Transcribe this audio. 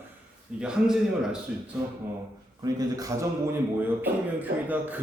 이게 항진임을 알 수 있죠. 그러니까 이제 가정 부분이 뭐예요? P면 Q이다.